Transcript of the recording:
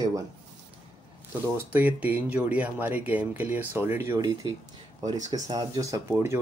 7। तो दोस्तों ये 3 जोड़ियाँ हमारे गेम के लिए सॉलिड जोड़ी थी और इसके साथ जो सपोर्ट जोड़ी।